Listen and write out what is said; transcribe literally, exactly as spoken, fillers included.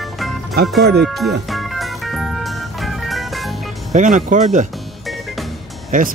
A corda aqui, ó. Pega na corda. Essa.